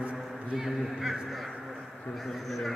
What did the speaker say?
Елизавета.